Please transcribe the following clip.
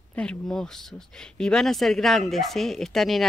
Hermosos. Y van a ser grandes, ¿eh? Están en